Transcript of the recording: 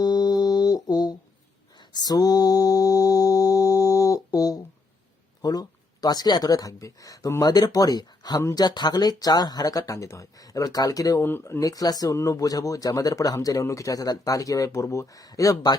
উ সু উ হলো। তো আজকে এতটা থাকবে। তো মাদের পরে হামজা থাকলে চার হারাকাত টান দিতে হয়। এবার কালকের নেক্সট ক্লাসে অন্য বোঝাবো যে আমাদের পরে হামজা নিয়ে অন্য কিছু আছে, তাহলে কীভাবে পড়বো, এসব। বাকি।